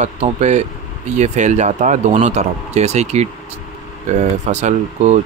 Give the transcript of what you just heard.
पत्तों पे ये फैल जाता है दोनों तरफ। जैसे ही कीट फसल को।